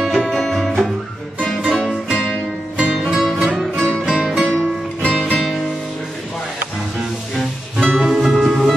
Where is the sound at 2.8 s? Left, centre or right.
Centre.